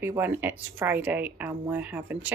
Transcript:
Everyone, it's Friday and we're having chicken.